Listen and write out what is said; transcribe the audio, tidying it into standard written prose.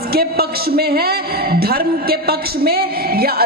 के पक्ष में है, धर्म के पक्ष में या।